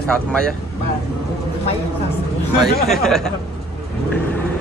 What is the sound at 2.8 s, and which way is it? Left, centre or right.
Speech, centre.